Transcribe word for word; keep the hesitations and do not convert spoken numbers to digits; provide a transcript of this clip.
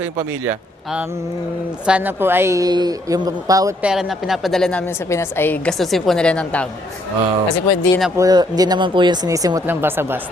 Iyong pamilya? Um, sana po ay yung bawat pera na pinapadala namin sa Pinas ay gastusin po nila ng tama. Oh. Kasi po hindi na po hindi naman po yung sinisimot ng basta-basta.